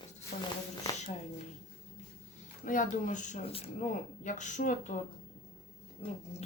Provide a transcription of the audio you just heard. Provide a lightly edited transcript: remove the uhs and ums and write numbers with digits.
Стосовно разрушений. Ну, я думаю, що, ну, якщо, то, ну,